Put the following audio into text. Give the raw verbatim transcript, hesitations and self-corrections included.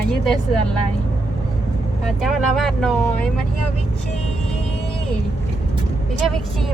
อยู่แต่เสือนไร พาเจ้าละวาดน้อยมาเที่ยวบิ๊กซี ไปเที่ยวบิ๊กซี.